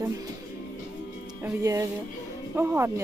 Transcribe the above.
В Єві. Ну, гарні.